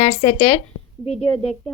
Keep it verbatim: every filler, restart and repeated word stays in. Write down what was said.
সেটের ভিডিও দেখতে।